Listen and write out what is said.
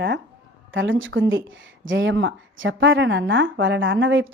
తలంచుకుంది జయమ్మ. చెప్పారా నాన్న? వాళ్ళ నాన్న వైపు.